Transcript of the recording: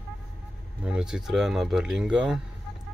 Mamy Citroena Berlingo.